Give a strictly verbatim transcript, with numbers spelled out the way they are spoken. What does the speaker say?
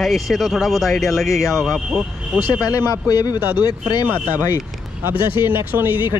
इससे तो थोड़ा बहुत आइडिया लग ही गया होगा आपको। उससे पहले मैं आपको ये भी बता दूं, एक फ्रेम आता है भाई। अब जैसे ये नेक्सॉन ईवी खड़ी।